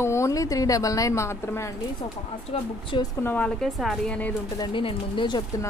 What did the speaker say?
Only 399 మాత్రమే అండి. So ఫాస్ట్గా బుక్ చేసుకున్న వాళ్ళకే శారీ అనేది ఉంటుందండి, నేను ముందే చెప్తున్నాను.